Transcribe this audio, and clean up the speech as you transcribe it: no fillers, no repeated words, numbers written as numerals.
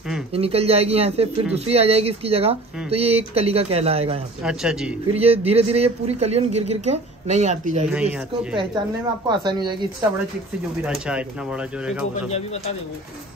ये निकल जाएगी यहाँ से, फिर दूसरी आ जाएगी इसकी जगह, तो ये एक कली का कहलाएगा यहाँ पे। अच्छा जी। फिर ये धीरे धीरे ये पूरी कलियन गिर गिर के नहीं आती जाएगी, इसको पहचानने में आपको आसानी हो जाएगी। इतना बड़ा चिक से जो भी रहेगा। अच्छा, इतना बड़ा जो रहेगा वो पंजाबी बता दे वो।